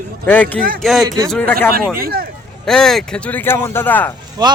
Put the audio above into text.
এ কি, এ খিচুড়িটা কেমন? এ খিচুড়ি কেমন দাদা?